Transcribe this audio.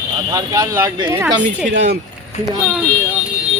আধার card লাগবে। এটা আমি শ্রীরাম শ্রীরাম।